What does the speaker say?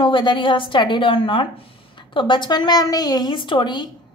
Whether you have studied or not. तो बचपन में हमने यही स्टोरी।